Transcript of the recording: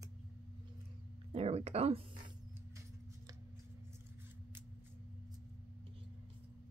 There we go.